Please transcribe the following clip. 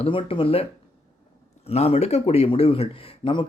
அது மட்டுமல்ல, நாம் எடுக்கக்கூடிய முடிவுகள் நமக்கு